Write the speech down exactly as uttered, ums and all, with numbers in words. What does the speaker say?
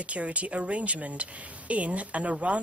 Security arrangement in and around.